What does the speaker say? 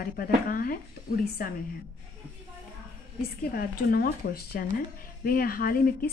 बारीपदा कहाँ है? तो उड़ीसा में है। इसके बाद जो नौवां क्वेश्चन है वह है, हाल ही में किस